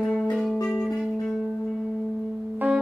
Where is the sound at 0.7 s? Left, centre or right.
Centre.